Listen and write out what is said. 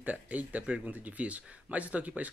Eita, pergunta difícil. Mas estou aqui para